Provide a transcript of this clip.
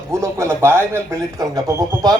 ಭೂಲೋಕವೆಲ್ಲ ಬಾಯಿ ಮೇಲೆ ಬೆಳ್ಳಿಟ್ಕೊಂಡ ಅಬ್ಬಬ್ಬಬ್ಬ.